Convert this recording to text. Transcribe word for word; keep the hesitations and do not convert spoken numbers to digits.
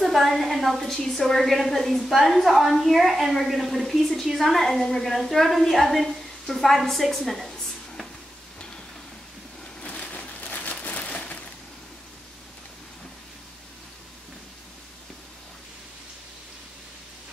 The bun and melt the cheese. So we're gonna put these buns on here and we're gonna put a piece of cheese on it, and then we're gonna throw it in the oven for five to six minutes.